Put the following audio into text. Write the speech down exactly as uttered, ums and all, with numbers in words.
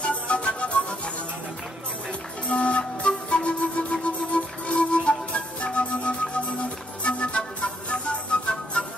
(no speech)